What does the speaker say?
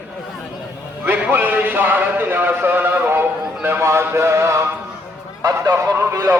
بكل شعرة حسنة. رواه ابن ماجه. التقرب إلى.